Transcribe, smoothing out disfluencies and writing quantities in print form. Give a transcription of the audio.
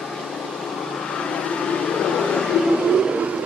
(no speech)